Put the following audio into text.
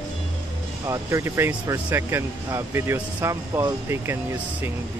30 frames per second video sample taken using the